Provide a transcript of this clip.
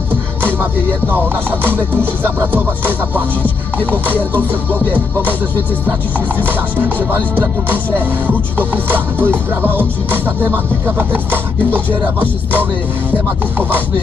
Firma wie jedno, na szacunek musi zapracować, nie zapłacić. Nie popierdol se w głowie, bo możesz więcej stracić niż zyskasz. Przewalisz bratu duszę, chuj ci do pyska, to jest sprawa oczywista. Tematyka braterska, niech dociera w wasze strony. Temat jest poważny.